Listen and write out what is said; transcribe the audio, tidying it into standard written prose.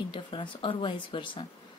Interference or vice versa.